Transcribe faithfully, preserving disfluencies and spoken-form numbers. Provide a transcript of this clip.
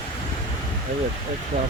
Evet, etraf.